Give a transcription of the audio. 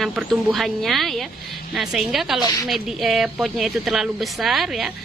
pertumbuhannya ya. Nah, sehingga kalau potnya itu terlalu besar ya,